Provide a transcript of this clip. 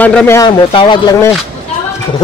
Rami ha, mo tawag lang me.